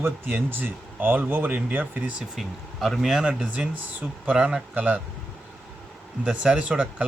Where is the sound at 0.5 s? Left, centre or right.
Right.